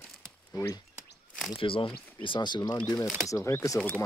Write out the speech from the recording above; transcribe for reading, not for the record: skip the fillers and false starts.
Oui, nous faisons essentiellement 2 mètres. C'est vrai que c'est recommandé.